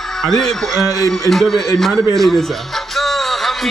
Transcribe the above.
അത് എന്റെ ഇമ്മാന്റെ പേര് എഴുതി വെച്ചാ.